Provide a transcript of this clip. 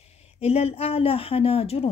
إلى الأعلى حناجر.